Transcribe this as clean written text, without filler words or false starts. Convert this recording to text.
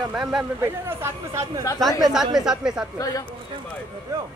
Ma'am ma'am साथ में साथ में साथ में साथ में साथ में साथ में।